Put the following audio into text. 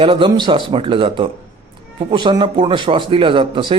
याला दमसास म्हटलं जातं. फुफ्फुसांना पूर्ण श्वास दिला जात नसे.